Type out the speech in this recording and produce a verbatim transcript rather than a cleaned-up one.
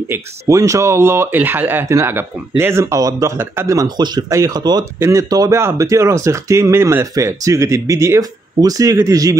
X. وان شاء الله الحلقة تنال إعجابكم. لازم أوضح لك قبل ما نخش في اي خطوات ان الطابعه بتقرا صيغتين من الملفات، صيغة ال PDF وصيغة ال.